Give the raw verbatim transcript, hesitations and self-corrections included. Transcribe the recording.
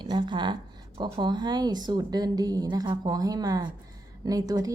นะคะ ก็ขอให้สูตรเดินดีนะคะ ขอให้มา ในตัวที่